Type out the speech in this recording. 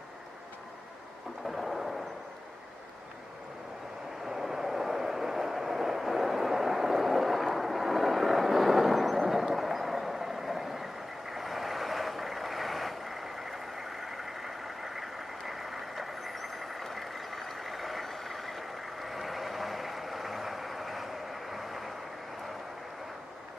(no speech)